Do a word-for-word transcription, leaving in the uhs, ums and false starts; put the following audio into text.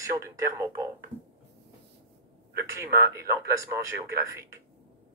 D'une thermopompe. Le climat et l'emplacement géographique.